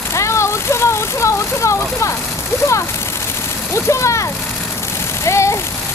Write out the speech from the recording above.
다영아, 5초만, 5초만, 5초만, 5초만, 5초만, 5초만. 에.